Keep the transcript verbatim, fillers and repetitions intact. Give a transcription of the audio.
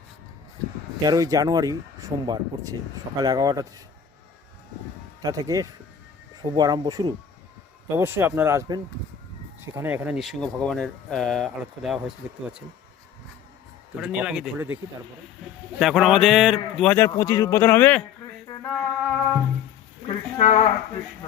তেরোই জানুয়ারি সোমবার পড়ছে, সকাল এগারোটা থেকে শুভ আরম্ভ শুরু। তো অবশ্যই আপনারা আসবেন সেখানে। এখানে নৃসিংহ ভগবানের আলোক্য দেওয়া হয়েছে, দেখতে পাচ্ছেন। তো নিয়ে লাগিয়ে খুলে দেখি তারপরে। তো এখন আমাদের দু হাজার পঁচিশ উদ্বোধন হবে। Krishna Krishna.